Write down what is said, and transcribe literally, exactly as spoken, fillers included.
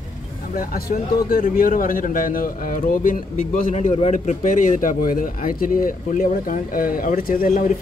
നമ്മുടെ അശ്വന്ത് തോക്ക് റിവ്യൂവർ പറഞ്ഞിട്ടുണ്ടായിരുന്നു, ആ, റോബിൻ ബിഗ് ബോസിന് വേണ്ടി ഒരുപാട് പ്രിപ്പയർ ചെയ്തിട്ടാണ് പോയത്. ആക്ച്വലി പുള്ളി അവിടെ കാ- ആ, അവിടെ ചെയ്തതെല്ലാം ഒരു.